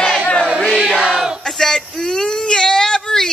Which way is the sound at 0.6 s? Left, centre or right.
Centre.